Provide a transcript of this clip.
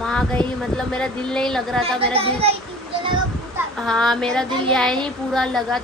वहाँ गई, मतलब मेरा दिल नहीं लग रहा था, मेरा दिल, हाँ मेरा दिल यहीं पूरा लगा।